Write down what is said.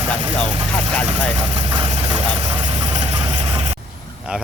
ดังที่เราคาดการณ์หรือไม่ครับมาดูครับ